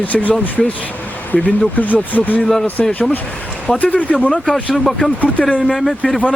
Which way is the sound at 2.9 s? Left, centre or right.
Left.